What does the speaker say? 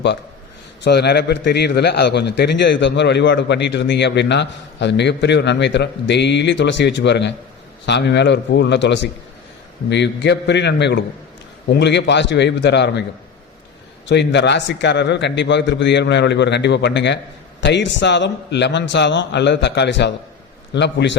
So அது நிறைய பேர் தெரியறதில்ல. அதை கொஞ்சம் தெரிஞ்சு அதுக்கு தகுந்த மாதிரி வழிபாடு பண்ணிட்டு இருந்தீங்க அப்படின்னா அது மிகப்பெரிய ஒரு நன்மை தரும். டெய்லி துளசி வச்சு பாருங்கள். சாமி மேலே ஒரு பூ இல்லைன்னா துளசி மிகப்பெரிய நன்மை கொடுக்கும். உங்களுக்கே பாசிட்டிவ் வைப்பு தர ஆரம்பிக்கும். ஸோ இந்த ராசிக்காரர்கள் கண்டிப்பாக திருப்பதி ஏழுமலையார் வழிபாடு கண்டிப்பாக பண்ணுங்கள். தயிர் சாதம், லெமன் சாதம் அல்லது தக்காளி சாதம், இல்லைன்னா புளி சாதம்.